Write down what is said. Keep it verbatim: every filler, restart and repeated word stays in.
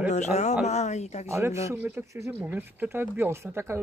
Ale- że o ma i tak zimno. Ale w sumie, tak szczerze mówiąc, to ta wiosna taka.